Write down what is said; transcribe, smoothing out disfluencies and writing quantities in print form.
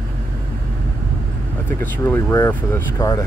I think it's really rare for this car to